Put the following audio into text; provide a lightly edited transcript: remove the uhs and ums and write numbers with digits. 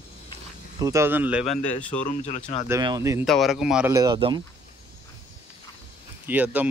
2011 showroom నుంచి వచ్చిన అద్దమే ఉంది, ఇంతవరకు మారలేదు అద్దం. ఈ అద్దం.